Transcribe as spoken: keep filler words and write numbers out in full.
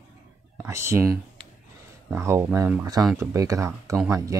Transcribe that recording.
啊新，然后我们马上准备给它更换烟。